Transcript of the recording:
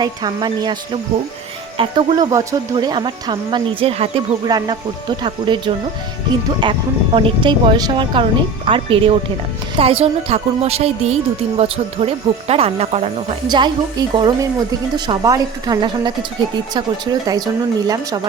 তাই ঠাম্মা নিয়ে আসলো ভোগ। এতগুলো বছর ধরে আমার ঠাম্মা নিজের হাতে ভোগ রান্না করতো ঠাকুরের জন্য, কিন্তু এখন অনেকটাই বয়স হওয়ার কারণে আর পেরে ওঠে না। তাই জন্য ঠাকুরমশাই দিয়েই 2-3 বছর ধরে ভোগটা রান্না করানো হয়। যাই হোক, এই গরমের মধ্যে কিন্তু সবার একটু ঠান্ডা ঠান্ডা কিছু খেতে ইচ্ছা করছিল, তাই জন্য নিলাম সবার।